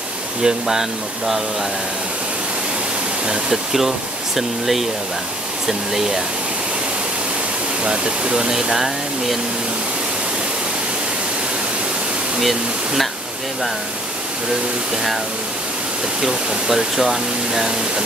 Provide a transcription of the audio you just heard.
យើងបានមកដល់ទឹកជ្រោះសិនលាបាទសិនលាបាទទឹកជ្រោះនេះដែរមានថ្នាក់គេបាទឬគេហៅទឹកជ្រោះ7ជាន់យ៉ាង។